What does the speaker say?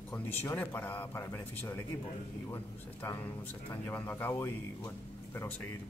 Condiciones para el beneficio del equipo. Y bueno, se están llevando a cabo y bueno, espero seguir.